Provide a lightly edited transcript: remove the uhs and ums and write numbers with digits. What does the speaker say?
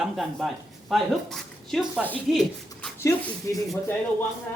ำกันไปไปฮึบชึบไปอีกที ชึบอีกทีหนึ่งหัวใจระวังนะ